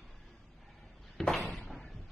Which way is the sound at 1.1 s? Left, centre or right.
Centre.